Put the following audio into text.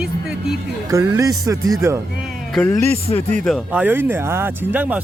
글리스 디드. 글리스 디드. 네. 글리스 디드. 아, 여기 있네. 아, 진작.